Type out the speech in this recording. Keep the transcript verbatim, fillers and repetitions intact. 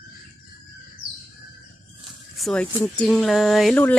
สวยจริงๆเลยรุ่น